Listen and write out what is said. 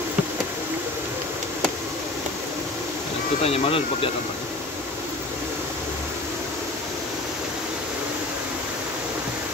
Tutaj nie możesz, bo wiadomo, nie?